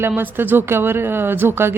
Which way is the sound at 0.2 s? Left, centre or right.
Right.